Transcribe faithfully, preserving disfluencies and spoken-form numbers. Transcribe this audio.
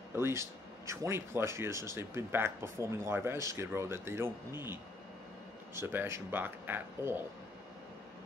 At least twenty plus years since they've been back performing live as Skid Row, that they don't need Sebastian Bach at all.